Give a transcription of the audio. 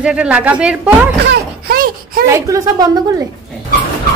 যেটা লাগাবে এরপর লাইটগুলো সব বন্ধ করলে।